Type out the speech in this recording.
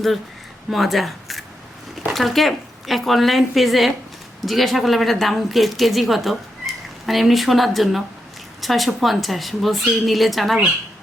মজা। কালকে এক অনলাইন পেজে জিজ্ঞাসা করলাম এটার দাম কেজি কত, মানে এমনি শোনার জন্য 650, বলছি নিলে জানাবো।